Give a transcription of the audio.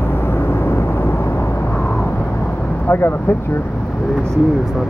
I got a picture. You seen it's not.